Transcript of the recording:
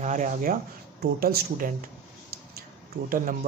आ गया total student, total number.